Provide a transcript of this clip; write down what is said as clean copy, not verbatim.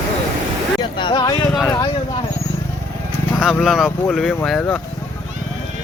થાંભલાનો પુલ વીમા છે જો.